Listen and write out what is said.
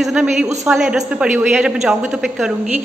ना मेरी उस वाले एड्रेस पे पड़ी हुई है, जब मैं जाऊँगी तो पिक करूँगी।